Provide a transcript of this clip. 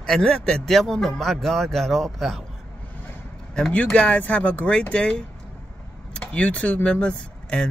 And let the devil know my God got all power. And you guys have a great day, YouTube members. And